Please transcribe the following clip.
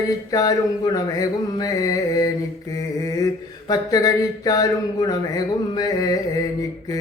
കഴിച്ചാലും ഗുണമേകും എനിക്ക്, പച്ച കഴിച്ചാലും ഗുണമേകും എനിക്ക്.